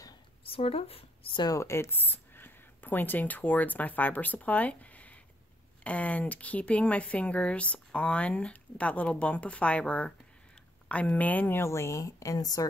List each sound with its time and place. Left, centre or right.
1.5 s a woman's voice: left